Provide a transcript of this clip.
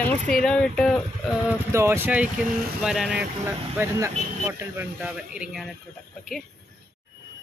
ഞങ്ങൾ സ്ഥിരമായിട്ട് ദോശ കഴിക്കുന്ന വരാനായിട്ടുള്ള വരുന്ന ഹോട്ടൽ വൃന്ദാവൻ ഇരിങ്ങാലക്കുട. ഓക്കെ.